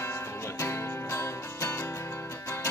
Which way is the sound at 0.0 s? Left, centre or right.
Left.